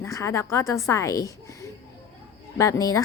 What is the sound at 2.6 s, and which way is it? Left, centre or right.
Speech, centre.